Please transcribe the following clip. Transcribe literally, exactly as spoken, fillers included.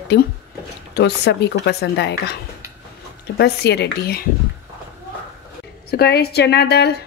हूँ तो सभी को पसंद आएगा। तो बस ये रेडी है। सो गाइस, चना दाल।